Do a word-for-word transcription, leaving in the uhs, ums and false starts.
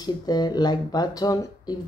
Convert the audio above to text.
Hit the like button if